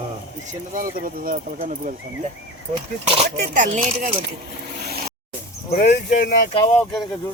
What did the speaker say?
ఈ చిన్నదానితో పెద్ద తలకాయ నొప్పి కదా స్వామి. కొట్టిస్తాను, నీట్గా కొట్టి. బ్రైల్ చైనా కవాబ్ కనుక.